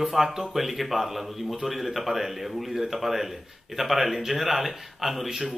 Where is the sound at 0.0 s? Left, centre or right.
Centre.